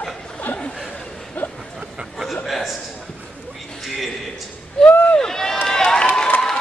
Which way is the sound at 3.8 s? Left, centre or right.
Centre.